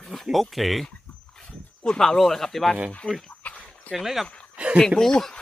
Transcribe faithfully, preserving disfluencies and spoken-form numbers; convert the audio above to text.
Okay. พูดเปล่าโลเลยครับที่บ้าน เก่งเลยกับ เก่งปู